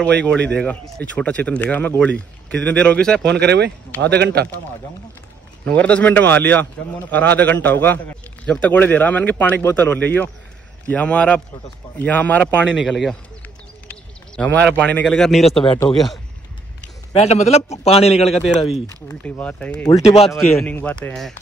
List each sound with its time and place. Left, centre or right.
0.0 s a man's voice: centre
3.3 s speech: right
5.7 s a man's voice: centre
14.3 s a man's voice: centre
15.6 s speech: centre
17.1 s a man's voice: left
18.3 s a man's voice: centre
20.0 s a man's voice: centre
20.6 s a man's voice: centre